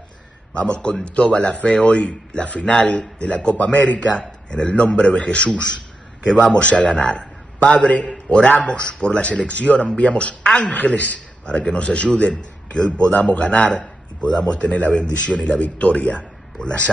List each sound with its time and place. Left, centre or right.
0.6 s a man's voice: left
11.4 s a man's voice: left